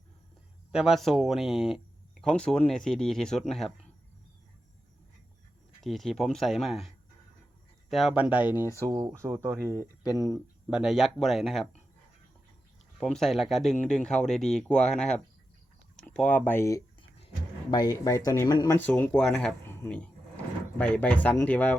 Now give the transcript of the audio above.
แต่ว่าโซ่นี่ของศูนย์นี่สิดีที่สุดนะครับ ที่ผมใส่มา แต่ว่าบันไดนี่สู้ตัวที่เป็นบันไดยักษ์บ่ได้นะครับ ผมใส่แล้วก็ดึงเข้าได้ดีกว่านะครับ เพราะว่าใบตัวนี้มันสูงกว่านะครับ นี่ ใบสันที่ว่า